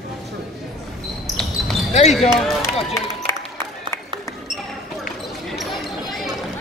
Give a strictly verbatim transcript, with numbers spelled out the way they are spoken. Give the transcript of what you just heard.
There you go. Let's go, Jacob.